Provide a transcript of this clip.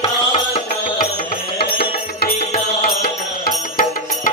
आता है।